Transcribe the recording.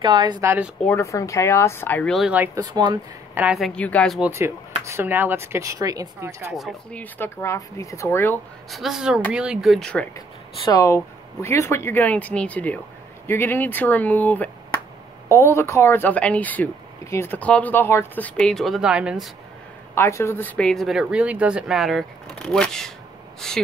Guys, that is Order from Chaos. I really like this one, and I think you guys will too. So now let's get straight into the tutorial. Hopefully you stuck around for the tutorial. So this is a really good trick. So here's what you're going to need to do. You're going to need to remove all the cards of any suit. You can use the clubs, the hearts, the spades, or the diamonds. I chose the spades, but it really doesn't matter which suit.